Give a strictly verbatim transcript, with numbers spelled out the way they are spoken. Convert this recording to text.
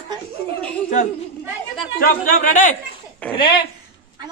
चल चुप चुप, रेडी थ्री।